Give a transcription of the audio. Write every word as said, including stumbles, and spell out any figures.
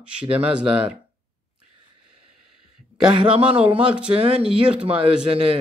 Kişi deməzlər. Qəhrəman olmaq üçün yırtma özünü.